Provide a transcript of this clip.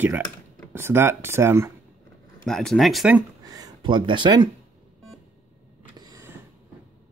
Gear it. So that is the next thing. Plug this in.